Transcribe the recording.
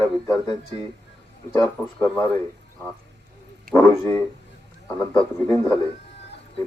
विद्यार्थ्यांची विचारपूस करणारे गुरुजी अनंतात विलीन झाले. मी.